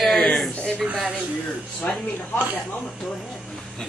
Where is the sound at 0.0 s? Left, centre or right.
Centre.